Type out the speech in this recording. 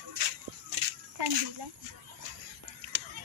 Kandila.